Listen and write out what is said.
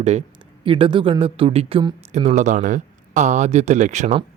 ഇടതുകണ്ണ് തുടിക്കും എന്നുള്ളതാണ് ആദ്യത്തെ ലക്ഷണം.